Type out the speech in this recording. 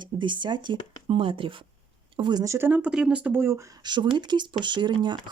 Десяті метрів. Визначити нам потрібно з тобою швидкість поширення.